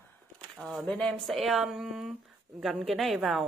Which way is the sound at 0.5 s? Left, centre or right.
Centre.